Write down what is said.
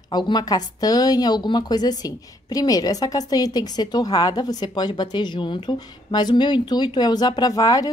Alguma castanha, alguma coisa assim. Primeiro, essa castanha tem que ser torrada, você pode bater junto, mas o meu intuito é usar para